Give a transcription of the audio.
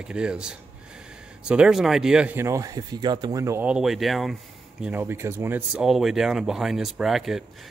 It is. So there's an idea, you know, if you got the window all the way down, you know, because when it's all the way down and behind this bracket,